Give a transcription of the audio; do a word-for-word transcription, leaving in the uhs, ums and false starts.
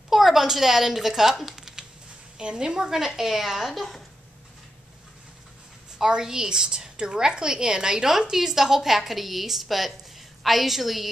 Pour a bunch of that into the cup. And then we're gonna add our yeast directly in. Now you don't have to use the whole packet of yeast, but I usually